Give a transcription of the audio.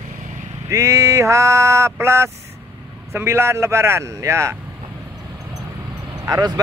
Di H+9 Lebaran ya. Arus.